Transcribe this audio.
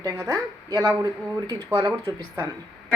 కదా, ఎలా ఉడికించుకోవాలో కూడా చూపిస్తాను.